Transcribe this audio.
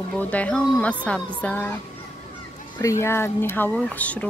Бодай ҳама сабза, приятный, ҳавои хушрӯ.